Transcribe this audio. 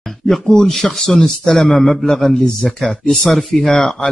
يقول: شخص استلم مبلغا للزكاة لصرفها.